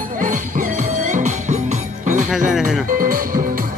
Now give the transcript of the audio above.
Khai zai ne na.